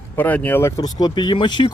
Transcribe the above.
Передні електросклопідіймачі.